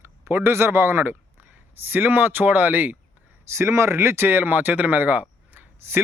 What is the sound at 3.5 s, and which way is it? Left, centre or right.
Speech, right.